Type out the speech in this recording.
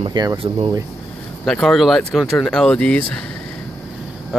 My camera's a movie. That cargo light's going to turn to LEDs.